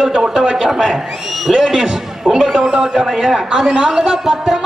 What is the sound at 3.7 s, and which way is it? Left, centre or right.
Speech, right.